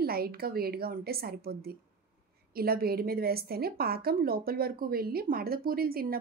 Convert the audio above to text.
లైట్గా వేడిగా ఉంటే సరిపోద్ది. ఇలా వేడి మీద వేస్తేనే పాకం లోపల వరకు వెళ్ళి మడత పూరీలు తిన్న.